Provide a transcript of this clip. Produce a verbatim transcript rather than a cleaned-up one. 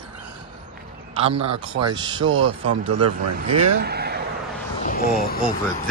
I'm not quite sure if I'm delivering here or over there.